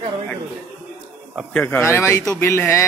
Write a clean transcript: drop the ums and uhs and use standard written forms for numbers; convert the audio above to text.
अब क्या कार्रवाई तो बिल है।